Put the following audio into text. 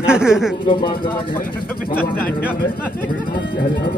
दो बात अलग है, बाबा का दरबार है, अपने नाथ की हजारों।